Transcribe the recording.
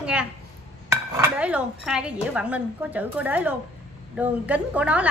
Nha. Có đế luôn, hai cái dĩa Vạn Ninh có chữ có đế luôn. Đường kính của nó là.